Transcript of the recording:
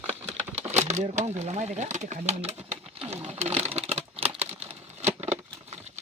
Layer काऊन ठेवला माहिती आहे का? ते खाली म्हणलं.